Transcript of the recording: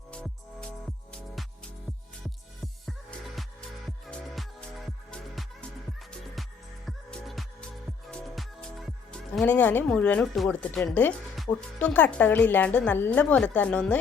അങ്ങനെ ഞാൻ മുഴുവൻ ഇട്ട് കൊടുത്തിട്ടുണ്ട്. ഒട്ടും കട്ടകളില്ലാണ്ട് നല്ല പോലെ തന്നെ ഒന്ന്